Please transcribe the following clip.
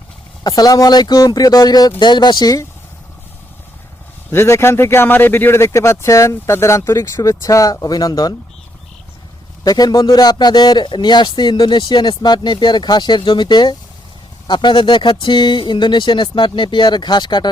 আসসালামু আলাইকুম প্রিয় দেশবাসী, যে যেখান থেকে আমার এই ভিডিওটা দেখতে পাচ্ছেন তাদের আন্তরিক শুভেচ্ছা অভিনন্দন। দেখেন বন্ধুরা, আপনাদের নিয়ে আসছি ইন্দোনেশিয়ান স্মার্ট নেপিয়ার ঘাসের জমিতে। আপনাদের দেখাচ্ছি ইন্দোনেশিয়ান স্মার্ট নেপিয়ার ঘাস কাটার।